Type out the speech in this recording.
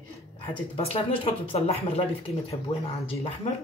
حطيت بصله، تنجم تحط البصل الأحمر الأبيض كيما تحبوا، أنا عندي الأحمر.